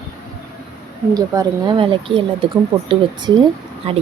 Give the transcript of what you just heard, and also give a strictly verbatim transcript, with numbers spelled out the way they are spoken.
இங்கே பாருங்கள், விளக்கி எல்லாத்துக்கும் பொட்டு வச்சு. அடி.